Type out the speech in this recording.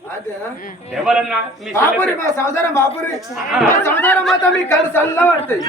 అంతేనా? ఎవరన్నా మీ బాపురి, మా సంసారం బాపురి, మా సంసారం మాత్రం మీ కళ్ళు చల్ల పడతాయి.